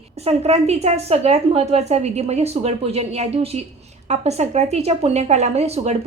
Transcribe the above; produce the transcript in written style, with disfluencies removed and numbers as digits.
संक्रांतीचा सगळ्यात महत्त्वाचा विधी म्हणजे सुगडपूजन. या दिवशी आपण संक्रांतीच्या पुण्यकालामध्ये सुगड.